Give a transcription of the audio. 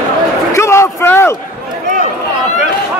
Come on, Phil!